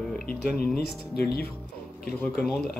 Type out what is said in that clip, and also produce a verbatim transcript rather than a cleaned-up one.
Il donne une liste de livres qu'il recommande.